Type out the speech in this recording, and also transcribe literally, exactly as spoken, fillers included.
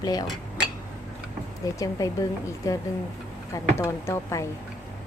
แล้ว เดี๋ยวจังไปเบิ่งอีกเทื่อหนึ่งขั้นตอนต่อไป.